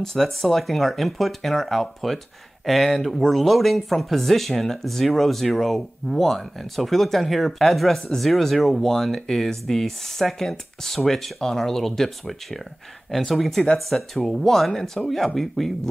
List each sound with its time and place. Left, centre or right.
0.0 s speech: centre